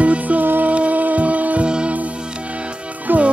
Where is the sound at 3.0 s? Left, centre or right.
Right.